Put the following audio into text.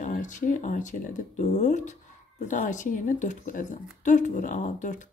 A2, A2 elədi 4. Burada A2 yerinə 4 qoyacağam. 4 vur A4.